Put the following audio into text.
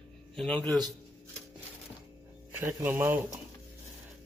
And I'm just checking them out.